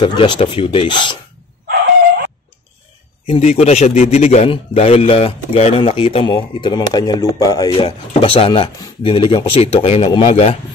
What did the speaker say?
Just a few days. Hindi ko na siya didiligan dahil gaya ng nakita mo, ito naman kanyang lupa ay basa na. Diniligan ko kasi ito kanina umaga.